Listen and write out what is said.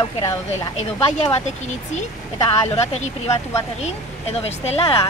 Aukera daudela, edo baia batekin itxi eta lorategi pribatu bat egin, edo bestela.